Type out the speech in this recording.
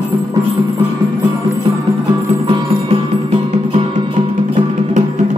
(no speech)